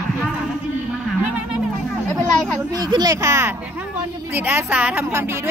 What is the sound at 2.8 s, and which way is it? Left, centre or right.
Speech, right.